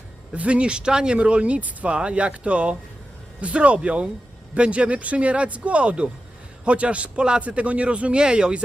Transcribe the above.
Wyniszczaniem rolnictwa, jak to zrobią, będziemy przymierać z głodu. Chociaż Polacy tego nie rozumieją i